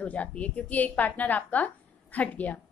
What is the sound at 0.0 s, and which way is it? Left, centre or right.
A woman's voice, centre.